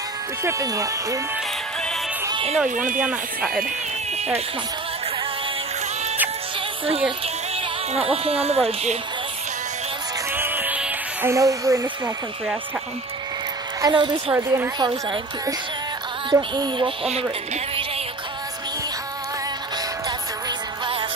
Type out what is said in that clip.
You're tripping me up, dude. I know you want to be on that side. Alright, come on. Through here. We're not walking on the road, dude. I know we're in a small country-ass town. I know there's hardly any cars out here. Don't mean you walk on the road.